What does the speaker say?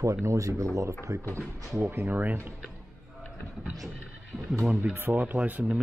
Quite noisy with a lot of people walking around. There's one big fireplace in the middle.